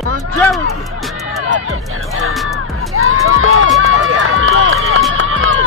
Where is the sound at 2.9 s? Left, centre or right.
Right.